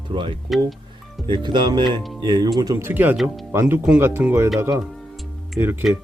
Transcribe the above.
들어와 있고, 예, 그 다음에 예, 요건 좀 특이하죠. 완두콩 같은 거에다가 이렇게.